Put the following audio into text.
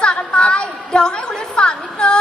จากกันไป เดี๋ยวให้คุณฤทธิ์ฝากนิดนึ